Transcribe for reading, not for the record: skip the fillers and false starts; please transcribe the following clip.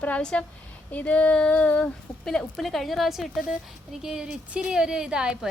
പ്രാവശ്യം ഇത് ഉപ്പിൽ കഴിഞ്ഞ പ്രാവശ്യം ഇട്ടത് എനിക്ക് ഒരു ഇച്ചിരി ഒരു ഇതായിപ്പോയി.